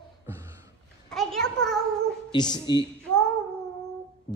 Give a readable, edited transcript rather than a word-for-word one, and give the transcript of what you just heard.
Ada bau.